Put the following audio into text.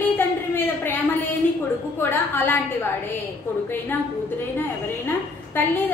తండ్రి మీద ప్రేమ లేని కొడుకు కూడా అలాంటి వాడే. కొడుకైనా కూతురైనా ఎవరైనా తల్లి.